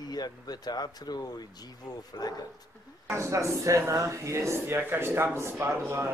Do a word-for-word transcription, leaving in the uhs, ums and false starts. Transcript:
Jakby teatru, dziwów, legend. Każda scena jest jakaś tam spadła.